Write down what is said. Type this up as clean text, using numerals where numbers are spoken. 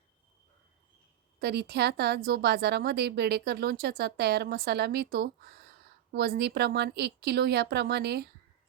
तर इथे आता जो बाजारामध्ये बेडेकर लोणच्याचा तयार मसाला मिळतो, वजनी प्रमाण 1 किलो याप्रमाणे.